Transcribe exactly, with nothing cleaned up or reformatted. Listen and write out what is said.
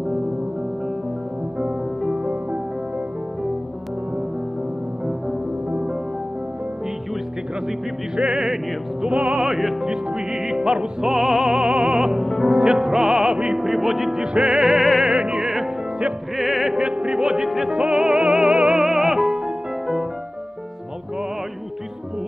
Июльской грозы приближение вздувает листвы паруса, все травы приводит в движение, все в трепет приводит леса. Смолкают.